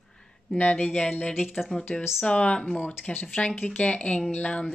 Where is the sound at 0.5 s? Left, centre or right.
Left.